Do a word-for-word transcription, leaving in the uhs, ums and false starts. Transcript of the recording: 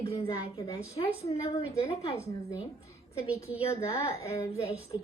Arkadaşlar. Şimdi bu videoyla karşınızdayım. Tabii ki Yoda e, bize eşlik.